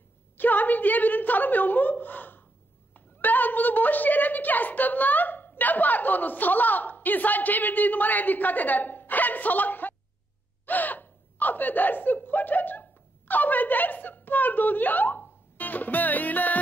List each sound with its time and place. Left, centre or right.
0.4 s a woman's voice: left
10.6 s gasp: left
13.3 s speech: left